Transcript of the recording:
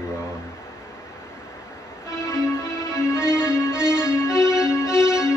Wrong.